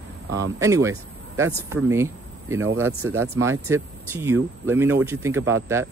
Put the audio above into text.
Anyways, that's for me. You know, that's my tip to you. Let me know what you think about that.